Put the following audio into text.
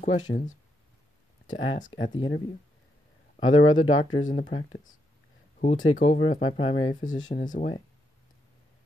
Questions to ask at the interview. Are there other doctors in the practice? Who will take over if my primary physician is away?